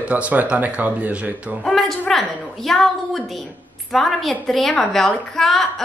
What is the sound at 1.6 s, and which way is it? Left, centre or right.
A woman's voice, centre.